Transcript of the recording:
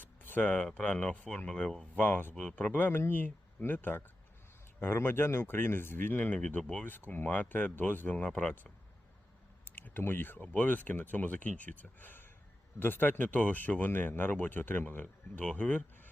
Все правильно оформили, у вас будуть проблеми. Ні, не так. Громадяни України звільнені від обов'язку мати дозвіл на працю. Тому їх обов'язки на цьому закінчуються. Достатньо того, що вони на роботі отримали договір.